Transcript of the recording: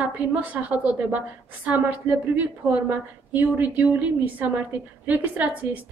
საფირმო სახელწოდება, სამართლებრივი ფორმა, იურიდიული მისამართი, რეგისტრაციის.